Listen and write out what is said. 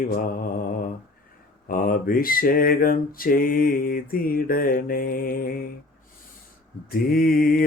അഭിഷേകം ചെയ്തിടണേ.